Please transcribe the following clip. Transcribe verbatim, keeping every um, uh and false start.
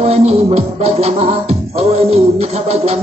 Oni bagrama, oni mitha bagrama.